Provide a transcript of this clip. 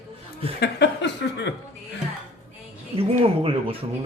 이 국물 먹으려고 술 먹는.